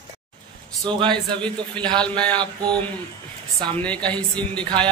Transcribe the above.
So guys अभी तो फ़िलहाल मैं आपको सामने का ही सीन दिखाया।